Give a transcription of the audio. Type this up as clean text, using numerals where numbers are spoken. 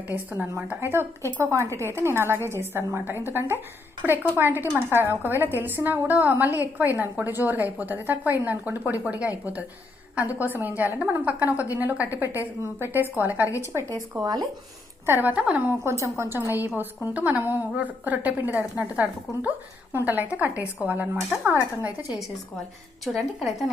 పెట్టేస్తున్నాను అనమాట. అయితే ఎక్కువ క్వాంటిటీ అయితే నేను అలాగే చేస్తాను అనమాట. ఎందుకంటే ఇప్పుడు ఎక్కువ క్వాంటిటీ మనకు ఒకవేళ తెలిసినా కూడా మళ్ళీ ఎక్కువ అయింది అనుకోండి జోరుగా అయిపోతుంది, తక్కువ అయింది అనుకోండి పొడి పొడిగా అయిపోతుంది. అందుకోసం ఏం చేయాలంటే మనం పక్కన ఒక గిన్నెలో కట్టి పెట్టేసుకోవాలి, కరిగించి పెట్టేసుకోవాలి. తర్వాత మనము కొంచెం కొంచెం నెయ్యి పోసుకుంటూ మనము రొట్టె పిండి తడిపినట్టు తడుపుకుంటూ ఉంటలు అయితే కట్టేసుకోవాలన్నమాట. ఆ రకంగా అయితే చేసేసుకోవాలి. చూడండి ఇక్కడైతే.